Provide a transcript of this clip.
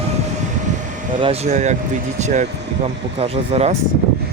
Na razie, jak widzicie, wam pokażę zaraz.